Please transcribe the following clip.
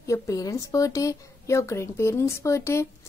Your parents' birthday, your grandparents' birthday.